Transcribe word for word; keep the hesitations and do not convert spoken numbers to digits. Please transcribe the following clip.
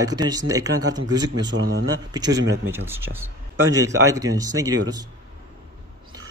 Aygıt yöneticisinde ekran kartım gözükmüyor sorunlarına bir çözüm üretmeye çalışacağız. Öncelikle aygıt yöneticisine giriyoruz.